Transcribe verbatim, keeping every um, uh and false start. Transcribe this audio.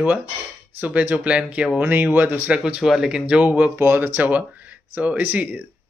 हुआ। सुबह जो प्लान किया वो नहीं हुआ, दूसरा कुछ हुआ, लेकिन जो हुआ बहुत अच्छा हुआ। सो, इसी।